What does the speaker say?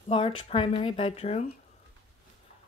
Large primary bedroom.